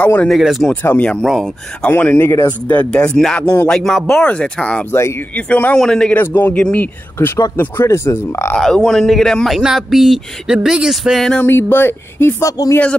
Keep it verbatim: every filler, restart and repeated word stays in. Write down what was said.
I want a nigga that's gonna tell me I'm wrong. I want a nigga that's that, that's not gonna like my bars at times. Like, you, you feel me? I want a nigga that's gonna give me constructive criticism. I want a nigga that might not be the biggest fan of me, but he fuck with me as a